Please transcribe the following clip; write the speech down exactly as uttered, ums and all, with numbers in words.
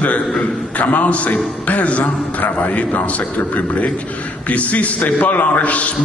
De comment c'est pesant de travailler dans le secteur public. Puis si c'était pas l'enrichissement